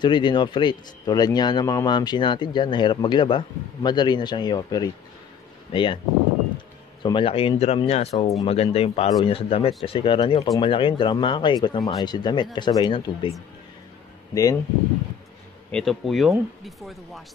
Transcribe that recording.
To read and operate. Tulad nga ng mga mamshi natin dyan, nahirap maglaba, madali na siyang i-operate. Ayan. So malaki yung drum niya, so maganda yung palo niya sa damit. Kasi karaniwan pag malaki yung drum, makakaikot na maayos yung damit kasabay ng tubig. Then, ito po yung